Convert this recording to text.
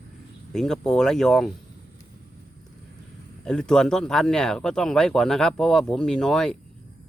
สิงคโปร์ระยอง ส่วนต้นพันธุ์เนี่ยก็ต้องไว้ก่อนนะครับ เพราะว่าผมมีน้อย